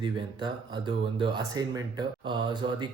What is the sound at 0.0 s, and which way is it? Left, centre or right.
Speech, centre.